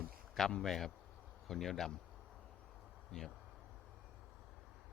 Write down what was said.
กำไว้ครับข้าวเหนียวดำ นี่ครับ